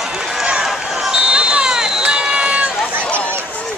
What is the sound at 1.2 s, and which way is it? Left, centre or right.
Run, centre.